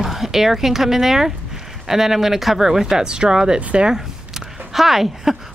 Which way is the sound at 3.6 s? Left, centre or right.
Right.